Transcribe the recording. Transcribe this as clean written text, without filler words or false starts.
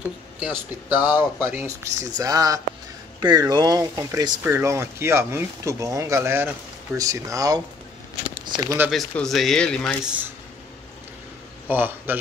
Tem hospital, aquarinho se precisar. Perlon, comprei esse perlon aqui, ó, muito bom, galera, por sinal. Segunda vez que eu usei ele, mas ó, da